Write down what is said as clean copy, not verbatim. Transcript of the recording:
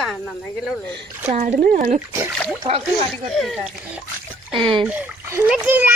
കാണണമെങ്കിലുള്ളൂ. ചാടുന്ന കാണും. ഏ.